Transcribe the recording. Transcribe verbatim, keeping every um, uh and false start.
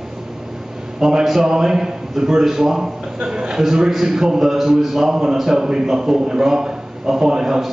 I'm ex-army, the British one. As a recent convert to Islam, when I tell people I fought in Iraq, I find it helps.